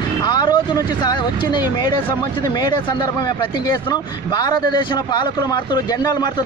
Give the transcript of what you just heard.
ఆ రోజు నుంచి వచ్చిన ఈ మేడే సంబంధించింది. మేడే సందర్భం మేము ప్రతిజ్ఞ చేస్తున్నాం. భారతదేశంలో పాలకులు మారుతున్నారు, జెండాలు మారుతున్నారు.